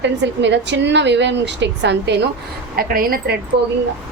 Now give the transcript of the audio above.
Silk మీద చిన్న weaving sticks అంతేను. ఎక్కడైనా థ్రెడ్ పోగింగ్.